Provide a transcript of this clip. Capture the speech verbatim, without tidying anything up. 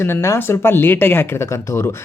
ಅನ್ನ ಸ್ವಲ್ಪ ಲೇಟಾಗಿ ಹಾಕಿರ್ತಕ್ಕಂಥವ್ರು.